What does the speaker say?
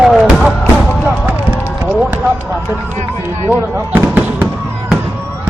ครับครับครับโอ้ครับเป็น14 นิ้วนะครับ